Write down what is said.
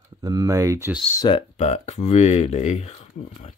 The major setback, really. Oh my